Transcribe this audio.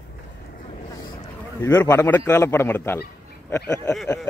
இவர் படம் எடுக்கிறால படம் எடுத்தாள்.